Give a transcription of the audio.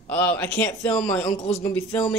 I can't film. My uncle's gonna be filming.